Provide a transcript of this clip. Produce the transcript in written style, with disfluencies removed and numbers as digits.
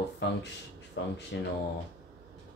Functional.